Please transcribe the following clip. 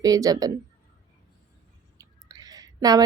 পেয়ে যাবেন। না।